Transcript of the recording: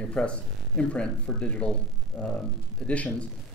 Press imprint for digital editions.